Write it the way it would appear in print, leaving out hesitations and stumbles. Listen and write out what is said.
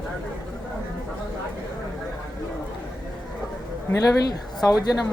നിലവിൽ സൗജന്യ.